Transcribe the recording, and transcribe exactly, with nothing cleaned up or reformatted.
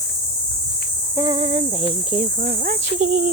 Yan, thank you for watching.